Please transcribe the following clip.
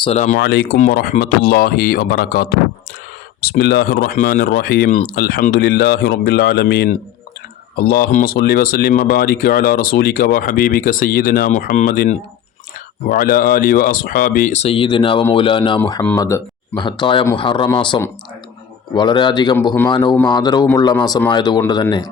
അസ്സലാമു അലൈക്കും വറഹ്മത്തുള്ളാഹി വബറകാതുഹു. ബിസ്മില്ലാഹിർ റഹ്മാനിർ റഹീം. അൽഹംദുലില്ലാഹി റബ്ബിൽ ആലമീൻ. അല്ലാഹുമ്മ സ്വല്ലി വസല്ലിം വബാരിക് അലാ റസൂലിക വഹബീബിക സയ്യിദിനാ മുഹമ്മദിൻ വഅലാ ആലി വഅസ്ഹാബി സയ്യിദിനാ വമൗലാനാ മുഹമ്മദ്. മഹത്തായ മുഹറം മാസം വളരെയധികം ബഹുമാനവും ആദരവുമുള്ള മാസമായതുകൊണ്ട് തന്നെ.